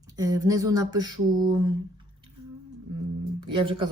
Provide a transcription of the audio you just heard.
Внизу напишу, я вже казала.